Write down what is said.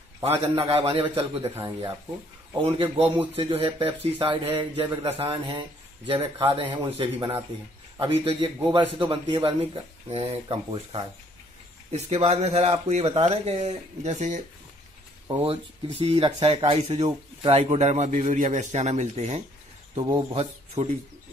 5 अन्ना गाय बांधे, चल को दिखाएंगे आपको। और उनके गौमूत्र से जो है पेस्टिसाइड है, जैविक रसायन है, जैविक खादें हैं, उनसे भी बनाते हैं। अभी तो ये गोबर से तो बनती है वर्मी कंपोस्ट खाद। इसके बाद में सर आपको ये बता दें कि जैसे वो कृषि रक्षा इकाई से जो ट्राइकोडर्मा बेवेरिया बेसियाना मिलते हैं, तो वो बहुत छोटी।